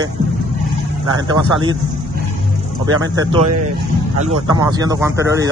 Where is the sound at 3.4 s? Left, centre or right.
Right.